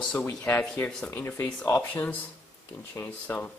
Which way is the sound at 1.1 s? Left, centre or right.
Left.